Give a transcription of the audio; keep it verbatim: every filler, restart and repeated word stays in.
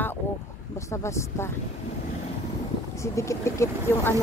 Tao, basta-basta. Kasi dikit-dikit yung ano.